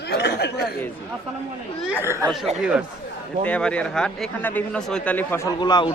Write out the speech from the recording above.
টাকা কেজি। দর্শক ভিউয়ার্স, তেবাড়িয়ার হাট, এখানে বিভিন্ন চৈতালি ফসলগুলো।